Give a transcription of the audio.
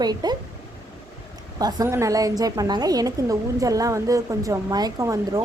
போயிட்டு பசங்க நல்லா என்ஜாய் பண்ணாங்க. எனக்கு இந்த ஊஞ்சல்லாம் வந்து கொஞ்சம் மயக்கம் வந்துடும்.